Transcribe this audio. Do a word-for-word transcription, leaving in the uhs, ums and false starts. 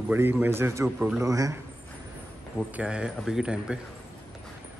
बड़ी मेजर जो प्रॉब्लम है वो क्या है अभी के टाइम पे?